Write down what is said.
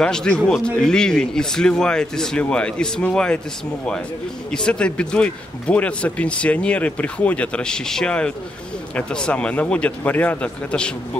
Каждый год ливень и сливает, и сливает, и смывает, и смывает. И с этой бедой борются пенсионеры, приходят, расчищают, это самое, наводят порядок. Это ж